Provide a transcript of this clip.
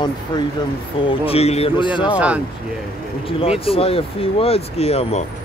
Freedom for Julian Assange. Yeah. Would you like to say a few words, Guillermo?